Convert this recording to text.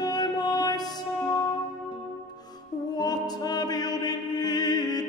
My son, what have you been eating?